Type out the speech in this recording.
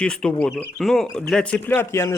Чисту воду. Ну, для цыплят я не